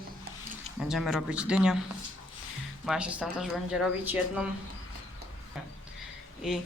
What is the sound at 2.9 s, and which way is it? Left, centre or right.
Speech, centre.